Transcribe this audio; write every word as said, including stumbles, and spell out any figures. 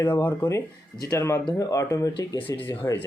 ব্যবহার করি, যেটার মাধ্যমে automatic AC DC হয়ে যায়।